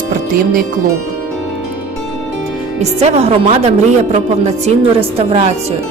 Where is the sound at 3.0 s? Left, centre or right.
Right.